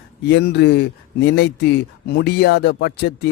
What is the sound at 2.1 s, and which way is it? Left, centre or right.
Speech, left.